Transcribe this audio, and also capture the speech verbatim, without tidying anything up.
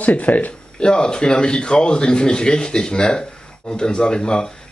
Hittfeld. Ja, Trainer Michi Krause, den finde ich richtig nett. Und dann sage ich mal,